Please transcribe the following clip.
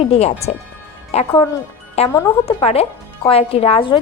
আছে। এখন এমনও হতে পারে কয়েকটি রাজনৈতিক।